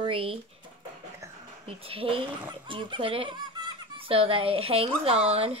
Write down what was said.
Three. You put it so that it hangs on.